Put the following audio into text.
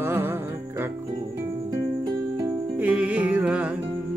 Aku irang.